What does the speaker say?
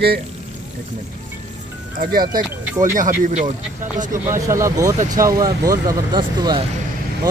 एक मिनट, आगे आता है कोलियां हबीब रोड। उसके माशाल्लाह बहुत अच्छा हुआ है, बहुत ज़बरदस्त हुआ है।